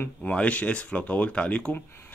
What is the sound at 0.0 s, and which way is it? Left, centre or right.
Speech, left.